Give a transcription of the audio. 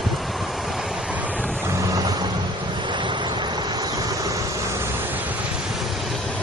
(no speech)